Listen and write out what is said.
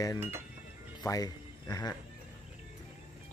น ไฟนะฮะ